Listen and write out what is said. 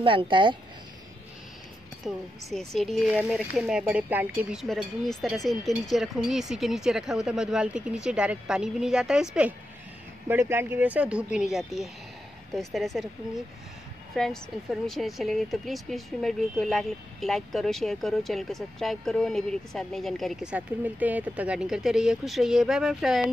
मांगता है। तो इसे शेडी एरिया में रखिए, मैं बड़े प्लांट के बीच में रख दूँगी, इस तरह से इनके नीचे रखूँगी। इसी के नीचे रखा होता है मधुमालती के नीचे, डायरेक्ट पानी भी नहीं जाता है इस पर, बड़े प्लांट की वजह से, और धूप भी नहीं जाती है। तो इस तरह से रखूँगी। फ्रेंड्स, इन्फॉर्मेशन अच्छी लगी तो प्लीज़ प्लीज़ मेरे वीडियो को लाइक करो, शेयर करो, चैनल को सब्सक्राइब करो। नई वीडियो के साथ नई जानकारी के साथ फिर मिलते हैं। तब तक गार्डनिंग करते रहिए, खुश रहिए। Bye bye friends.